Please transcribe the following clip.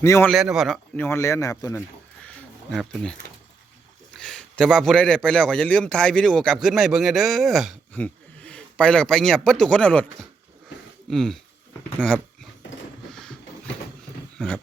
นิวฮอลแลนด์นะพ่อเนาะนิวฮอลแลนด์นะครับตัวนั้น นะครับตัวนี้ แต่ว่าผู้ใดได้ไปแล้วก็อย่าลืมถ่ายวิดีโอกลับขึ้นมาให้เบิ่งเด้อ ไปแล้วก็ไปเงียบเปิดทุกคนเอารถ นะครับ นะครับ